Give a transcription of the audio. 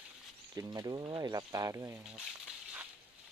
กินมาด้วยหลับตาด้วยนะครับ